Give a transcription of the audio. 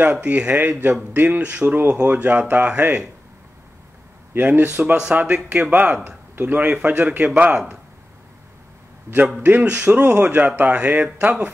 जाती है जब दिन शुरू हो जाता है, यानी सुबह सादिक के बाद, तुलूए फजर के बाद जब दिन शुरू हो जाता है तब।